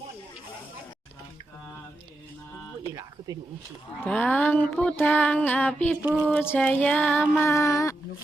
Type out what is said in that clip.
อีหล่าคือเป็นองค์ ตัง พุทธัง อภิปูชยามะ